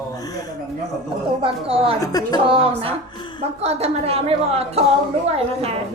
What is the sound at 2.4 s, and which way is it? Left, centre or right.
A woman's voice, right.